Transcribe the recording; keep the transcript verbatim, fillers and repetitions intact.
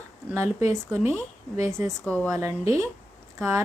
నలిపేసుకొని వేసేసుకోవాలండి. కారం.